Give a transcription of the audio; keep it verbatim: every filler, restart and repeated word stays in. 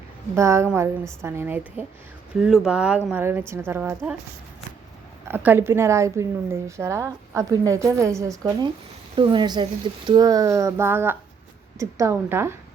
బాగా మరగనిస్తాను నేనైతే. ఫుల్ బాగా మరగనిచ్చిన తర్వాత కలిపిన రాగి పిండి ఉంది చూసారా, ఆ పిండి అయితే వేసేసుకొని టూ మినిట్స్ అయితే తిప్పుతూ బాగా తిప్పుతూ ఉంటా.